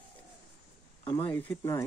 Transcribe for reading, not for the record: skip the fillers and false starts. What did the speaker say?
আমাৰ এইখিনিত নাই।